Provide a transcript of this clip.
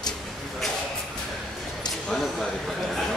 Mana pare pa?